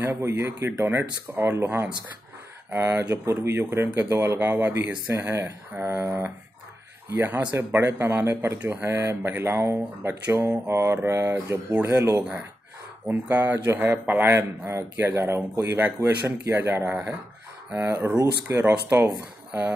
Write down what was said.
है वो ये कि डोनेट्स्क और लुहांस्क जो पूर्वी यूक्रेन के दो अलगाववादी हिस्से हैं, यहाँ से बड़े पैमाने पर जो है महिलाओं, बच्चों और जो बूढ़े लोग हैं उनका जो है पलायन किया जा रहा है, उनको इवैक्यूएशन किया जा रहा है रूस के रोस्तोव।